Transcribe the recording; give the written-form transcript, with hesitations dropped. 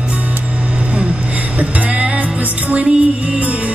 But that was 20 years.